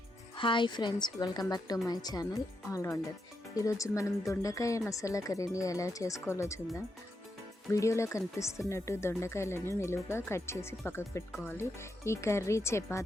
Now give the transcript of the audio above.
Hi friends, welcome back to my channel allrounder. ఈరోజు మనం దొండకాయ మసాలా కర్రీని ఎలా చేసుకోవాలో చూద్దాం. వీడియోలో కనిపిస్తున్నట్టు దొండకాయలను నిలువుగా కట్ చేసి పక్కకు పెట్టుకోవాలి. ఈ కర్రీ చపాతీ.